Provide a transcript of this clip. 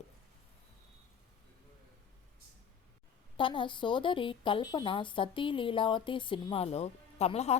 తన సోదరి కల్పన సతీ లీలావతి సినిమాలో కమల్.